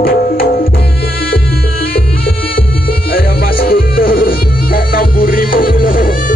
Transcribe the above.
Ayo Mas Guntur, kayak nomburimu lho.